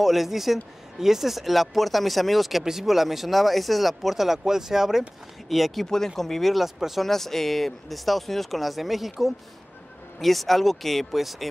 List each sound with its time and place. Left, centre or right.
0.0 s speech: centre
10.1 s speech: centre